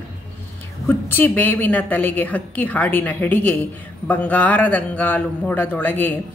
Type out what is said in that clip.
ಹುಚ್ಚಿ ಬೇವಿನ ತಲೆಗೆ ಹಕ್ಕಿ ಹಾಡಿನ ಹೆಡಿಗೆ, ಬಂಗಾರದಂಗಾಲು ಮೋಡದೊಳಗೆ.